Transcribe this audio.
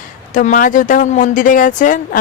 তো মা যেহেতু এখন মন্দিরে গেছে,